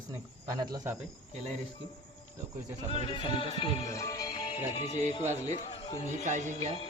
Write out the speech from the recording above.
Snake, पाण्यातला साप आहे, केला आहे रेस्क्यू. लवकर त्या सापाला सानिध्यात सोडून द्या. रात्रीचे 1 वाजले, तुम्ही काळजी घ्या.